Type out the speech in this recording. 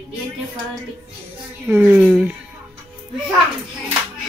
Beautiful pictures.